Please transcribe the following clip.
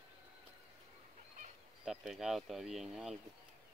Está pegado todavía en algo.